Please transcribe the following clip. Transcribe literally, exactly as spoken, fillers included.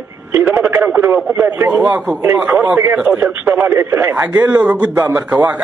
Ciidamada qarankuna waa ku mahadsan yihiin inay ka hortageen oo siyaasadda Soomaaliya ay saxeen. Xaggee looga gudbaa marka? Waa.